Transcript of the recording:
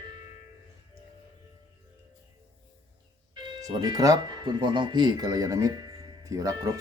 สวัสดีครับเพื่อนพ้องน้องพี่กัลยาณมิตรที่รักเคารพ